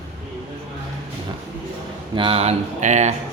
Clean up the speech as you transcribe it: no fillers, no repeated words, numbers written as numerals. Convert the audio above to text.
นะฮะ งานแอร์